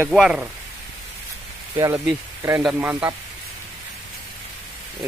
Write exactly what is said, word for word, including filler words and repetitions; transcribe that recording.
Jaguar supaya lebih keren dan mantap.